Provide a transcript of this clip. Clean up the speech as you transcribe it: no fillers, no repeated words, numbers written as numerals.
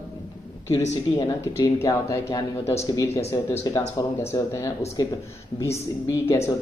Curiosity है ना कि ट्रेन क्या होता है क्या नहीं होता है, उसके व्हील कैसे होते हैं, उसके ट्रांसफार्मर कैसे होते हैं, उसके बी कैसे होते हैं।